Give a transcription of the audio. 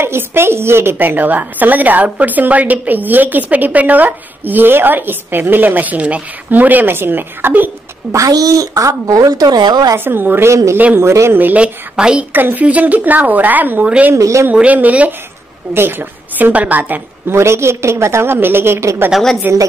इस पे ये डिपेंड होगा, समझ रहे हो? आउटपुट सिंबल ये किस पे डिपेंड होगा, ये और इस पे, मिले मशीन में, मुरे मशीन में। अभी भाई आप बोल तो रहे हो ऐसे मुरे मिले मुरे मिले, भाई कंफ्यूजन कितना हो रहा है, मुरे मिले मुरे मिले। देख लो, सिंपल बात है, मुरे की एक ट्रिक बताऊंगा, मिले की एक ट्रिक बताऊंगा, जिंदगी।